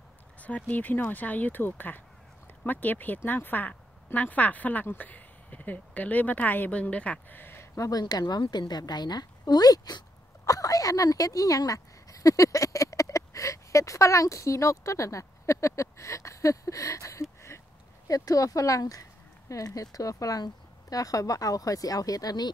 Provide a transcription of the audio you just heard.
สวัสดีพี่น้องชาวยูทูบค่ะ มาเก็บเห็ดนางฟ้า นางฟ้าฝรั่ง ก็เลยมาถ่ายให้เบิ่งเด้อค่ะ มาเบิ่งกันว่ามันเป็นแบบใดนะ อุ้ย โอ้ย อันนั้นเห็ดอีหยังน่ะ เห็ดฝรั่งขี้นกตัวนั้นน่ะ เห็ดถั่วฝรั่ง เออ เห็ดถั่วฝรั่ง แต่ว่าข่อยบ่เอา ข่อยสิเอาเห็ดอันนี้